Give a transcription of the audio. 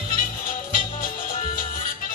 (no speech)